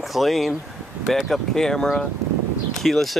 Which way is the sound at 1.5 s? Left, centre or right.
Centre.